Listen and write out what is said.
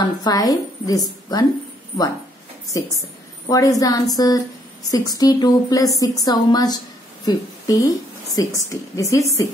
1 5, this 1 1 6. What is the answer? 62 plus 6 how much? 50, 60. This is 6.